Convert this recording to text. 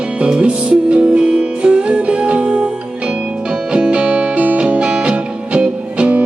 또 있다면.